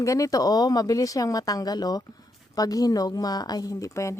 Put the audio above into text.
Ganito oh, mabilis siyang matanggal oh. Pag hinog, ay hindi pa yan.